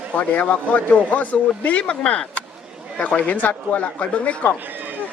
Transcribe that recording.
คอแดว่าคอโจคอสูดีมากๆ แต่ข่อยเห็นชัดกว่าละข่อยเบิ่งในกล่อง